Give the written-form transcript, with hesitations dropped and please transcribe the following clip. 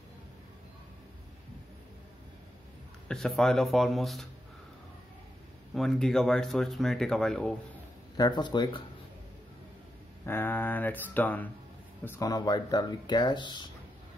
It's a file of almost 1 gigabyte, so it may take a while. Oh, that was quick. And it's done. It's gonna wipe Dalvik cache.